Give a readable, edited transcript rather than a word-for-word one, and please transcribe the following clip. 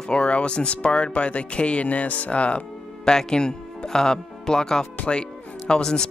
Or I was inspired by the K&S backing block off plate. I was